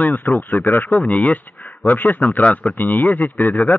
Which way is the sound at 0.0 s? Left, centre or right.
Left.